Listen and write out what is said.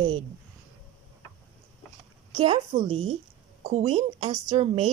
Carefully, Queen Esther made